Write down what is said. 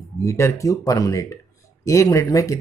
Metre cube per minute. एक minute में।